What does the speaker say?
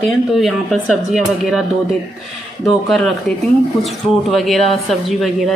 हैं तो यहाँ पर सब्जियाँ वगैरह धो कर रख देती हूँ, कुछ फ्रूट वगैरह सब्जी वगैरह।